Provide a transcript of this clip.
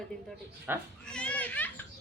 దీంతో. ఆ?